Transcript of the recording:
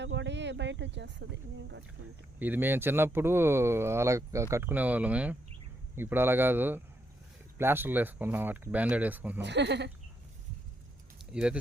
కూడా బయట వచ్చేస్తుంది నేను కట్టుకుంటే. ఇది మేము చిన్నప్పుడు అలా కట్టుకునే వాళ్ళమే, ఇప్పుడు అలా కాదు, ప్లాస్టర్లు వేసుకుంటున్నాం, వాటికి బ్యాండేడ్ వేసుకుంటున్నాం. ఇదైతే.